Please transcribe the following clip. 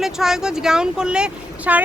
6 গজ, গাউন করলে সাড়ে।